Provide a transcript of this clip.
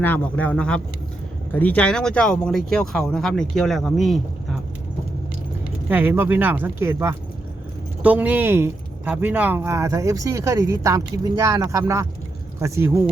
น้ำออกแล้วนะครับ ก็ดีใจนะพระเจ้าบางได้เกี่ยวเขานะครับในเกี่ยวแล้วก็มีนะครับ เนี่ยเห็นบ่พี่น้องสังเกตบ่ ตรงนี้ถ้าพี่น้องถ้า FC เคยได้ติดตามคลิปวิญญาณนะครับเนาะ ก็สีฮู